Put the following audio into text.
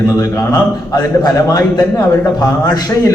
കാണാം. അതിന്റെ ഫലമായി തന്നെ അവരുടെ ഭാഷയിൽ.